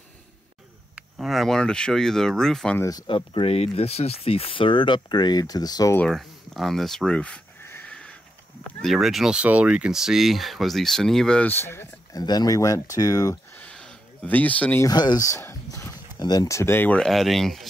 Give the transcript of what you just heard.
All right, I wanted to show you the roof on this upgrade. This is the third upgrade to the solar on this roof. The original solar you can see was the Sunivas, and then we went to these Sunivas, and then today we're adding